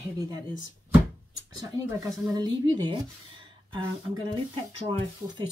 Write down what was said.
Heavy that is. So anyway, guys, I'm going to leave you there. I'm going to let that dry for 30